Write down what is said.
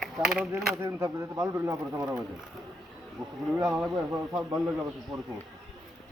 চামড়া যেরকম আছে এরকম থাকবে, যাতে বালু না পড়ে চামড়ার মধ্যে। গোস্তগুলো আনা লাগবে, এরপর সব বালু লাগলে আবার পরে সমস্যা।